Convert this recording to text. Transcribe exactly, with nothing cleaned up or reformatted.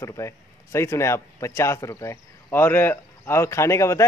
रुपये। सही सुने आप, पचास रुपये। और और खाने का बताया।